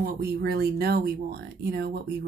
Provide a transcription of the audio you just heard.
What we really know we want, you know, what we